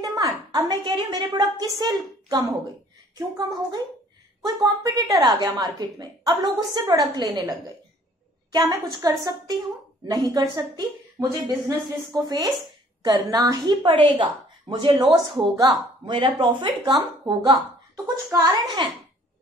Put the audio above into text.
Demand. अब मैं कह रही हूं मेरे प्रोडक्ट की सेल कम हो गई। क्यों कम हो गई? कोई कॉम्पिटिटर आ गया मार्केट में, अब लोग उससे प्रोडक्ट लेने लग गए। क्या मैं कुछ कर सकती हूं? नहीं कर सकती। मुझे बिजनेस रिस्क को फेस करना ही पड़ेगा, मुझे लॉस होगा, मेरा प्रॉफिट कम होगा। तो कुछ कारण है।